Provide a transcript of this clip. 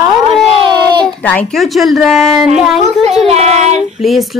Red. Thank you, children. Thank you, children. Please.